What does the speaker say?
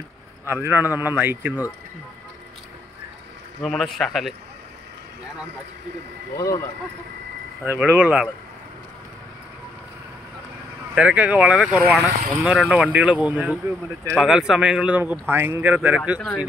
അർജുനാണ് നമ്മളെ നയിക്കുന്നത്. ഇത് നമ്മുടെ ഷഹല്, അതെ വെളിവുള്ള ആള്. തിരക്കൊക്കെ വളരെ കുറവാണ്, ഒന്നോ രണ്ടോ വണ്ടികൾ പോകുന്നുള്ളൂ. പകൽ സമയങ്ങളിൽ നമുക്ക് ഭയങ്കര തിരക്ക്.